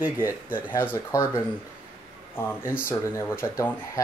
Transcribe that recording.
Spigot that has a carbon insert in there, which I don't